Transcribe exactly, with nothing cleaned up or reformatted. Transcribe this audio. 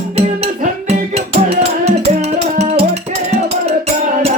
ಮುಂದಿನ ಸಂದಿಗೆ ಪಳ್ಳಾಳ ಹೊಟ್ಟೆ ಬರ್ತಾಳ.